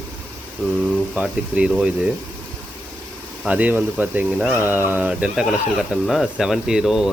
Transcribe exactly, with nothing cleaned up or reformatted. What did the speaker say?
Forty three row இது. அதே வந்து பார்த்தீங்கன்னா டெல்டா கனெக்ஷன் கட்டணும்னா செவன்ட்டி ரோ.